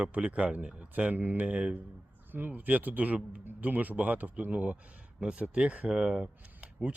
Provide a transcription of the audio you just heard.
По лікарні. Це не. Ну, я тут дуже думаю, що багато вплинуло на це тих.